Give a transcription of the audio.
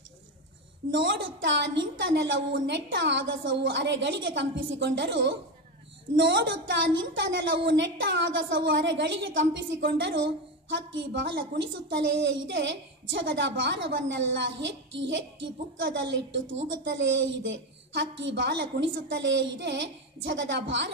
ನೋಡುತ್ತಾ ನಿಂತ ನೆಲವು ನೆಟ್ಟ ಆಗಸವು ಅರೆಗಳಿಗೆ ಕಂಪಿಸಿಕೊಂಡರು, ನೋಡುತ್ತಾ ನಿಂತ ನೆಲವು ನೆಟ್ಟ ಆಗಸವು ಅರೆಗಳಿಗೆ ಕಂಪಿಸಿಕೊಂಡರು, ಹಕ್ಕಿ ಬಾಲ ಕುಣಿಸುತ್ತಲೇ ಇದೆ, ಜಗದ ಭಾರವನ್ನೆಲ್ಲ ಹೆಕ್ಕಿ ಹೆಕ್ಕಿ ಪುಕ್ಕದಲ್ಲಿಟ್ಟು ತೂಗುತ್ತಲೇ ಇದೆ. ಹಕ್ಕಿ ಬಾಲ ಕುಣಿಸುತ್ತಲೇ ಇದೆ, ಜಗದ ಭಾರ.